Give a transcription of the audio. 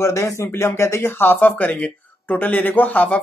कर देंगे। सिंपली हम कहते हैं कि हाफ हाफ करेंगे, टोटल एरिया को हाफ हाफ।